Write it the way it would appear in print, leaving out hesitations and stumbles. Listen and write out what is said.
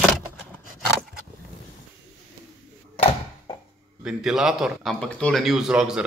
Ventilator, ampak tole ni vzrok, zaradi